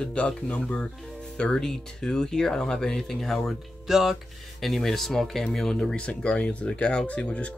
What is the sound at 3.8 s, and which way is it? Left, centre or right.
Speech, centre.